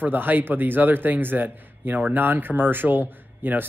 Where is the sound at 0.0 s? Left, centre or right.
Right.